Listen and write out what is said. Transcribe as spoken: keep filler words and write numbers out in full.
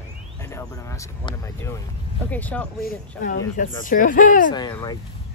I know, but I'm asking, what am I doing? Okay, show. We didn't show. Yeah, Oh, that's, true. That's what I'm saying. Like.